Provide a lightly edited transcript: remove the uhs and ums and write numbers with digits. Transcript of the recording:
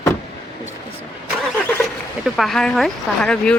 এইটো পাহাৰ হয়, পাহাৰৰ ভিউ।